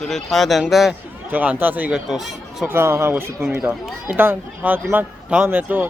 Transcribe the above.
타야 되는데 제가 안 타서 이걸 또 속상하고 싶습니다. 일단 하지만 다음에 또.